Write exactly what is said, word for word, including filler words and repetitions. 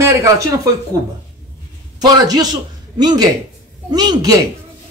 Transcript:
América Latina foi Cuba. Fora disso, ninguém. Ninguém.